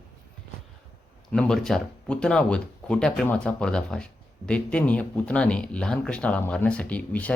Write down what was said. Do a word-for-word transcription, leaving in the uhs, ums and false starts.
Number चार, पुतना वध, खोट्या प्रेमाचा पर्दाफाश. दैत्यनीय पुतनाने लहान कृष्णाला मारण्यासाठी विषारी.